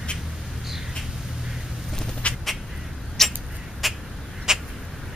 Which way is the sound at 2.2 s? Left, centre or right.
Left.